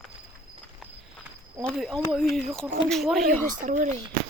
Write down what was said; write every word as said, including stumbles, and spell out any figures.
Abi ama öyle bir korkunç var ya. Göster orayı.